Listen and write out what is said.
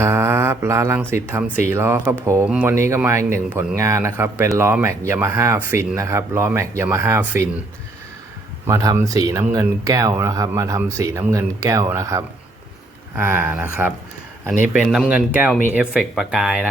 ครับร้านรังสิตทำสีล้อครับผม วันนี้ก็มาอีกหนึ่งผลงานนะครับ เป็นล้อแม็กยามาฮ่าฟินนะครับล้อแม็กยามาฮ่าฟิน มาทำสีน้ำเงินแก้วนะครับ มาทำสีน้ำเงินแก้วนะครับ นะครับ อันนี้เป็นน้ำเงินแก้วมีเอฟเฟกต์ประกายนะ